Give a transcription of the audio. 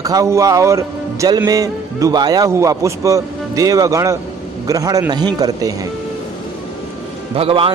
रखा हुआ और जल में डुबाया हुआ पुष्प देवगण ग्रहण नहीं करते हैं। भगवान।